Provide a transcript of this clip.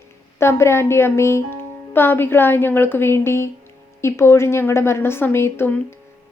തമ്പുരാന്റെ അമ്മേ, പാപികളായ ഞങ്ങൾക്ക് വേണ്ടി ഇപ്പോഴും ഞങ്ങളുടെ മരണസമയത്തും.